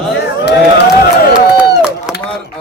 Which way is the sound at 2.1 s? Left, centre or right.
Centre.